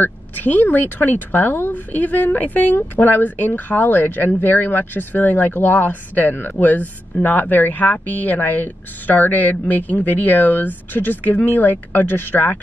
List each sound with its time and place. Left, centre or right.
0.0 s a woman's voice: left